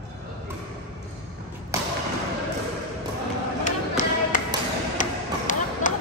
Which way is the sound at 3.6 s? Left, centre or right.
Left.